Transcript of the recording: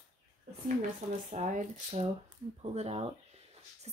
I've seen this on the side, so I pulled it out. It says